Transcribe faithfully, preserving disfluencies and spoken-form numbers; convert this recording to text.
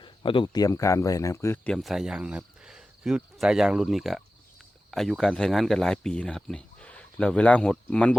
เราต้องเตรียมการไว้นะครับ คือเตรียมสายยางนะครับ คือสายยางรุ่นนี้ก็ อายุการใช้งานก็หลายปีนะครับนี่ แล้วเวลาหดมัน